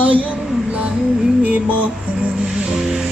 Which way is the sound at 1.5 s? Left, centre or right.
Right.